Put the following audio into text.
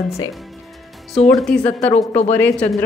બનશે. 16થી 17 ઓક્ટોબરે ચંદ્ર.